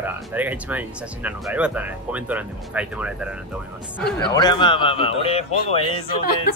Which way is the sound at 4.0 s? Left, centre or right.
Centre.